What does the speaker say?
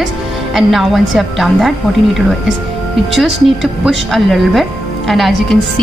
And now once you have done that, what you need to do is you just need to push a little bit, and as you can see,